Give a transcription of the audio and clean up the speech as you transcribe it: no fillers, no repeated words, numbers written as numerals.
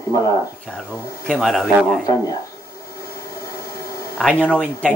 Encima las Claro, qué maravilla. Las montañas. Año 90.